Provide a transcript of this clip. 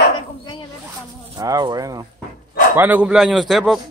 El cumpleaños de él estamos. Ah, bueno. ¿Cuándo cumpleaños usted, Pop?